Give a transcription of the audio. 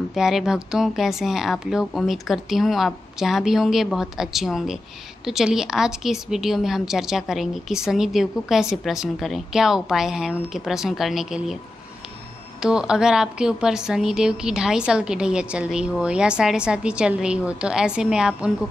प्यारे भक्तों, कैसे हैं आप लोग? उम्मीद करती हूँ आप जहाँ भी होंगे बहुत अच्छे होंगे। तो चलिए आज के इस वीडियो में हम चर्चा करेंगे कि शनिदेव को कैसे प्रसन्न करें, क्या उपाय हैं उनके प्रसन्न करने के लिए। तो अगर आपके ऊपर शनिदेव की 2.5 साल की ढैया चल रही हो या 7.5 चल रही हो, तो ऐसे में आप उनको